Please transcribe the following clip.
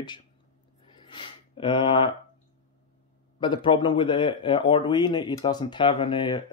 But the problem with the Arduino, it doesn't have any